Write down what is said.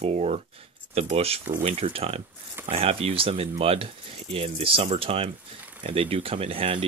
For the bush for winter time. I have used them in mud in the summertime, and they do come in handy.